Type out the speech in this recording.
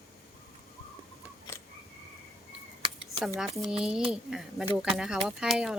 สำหรับนี้มาดูกันนะคะว่าไพ่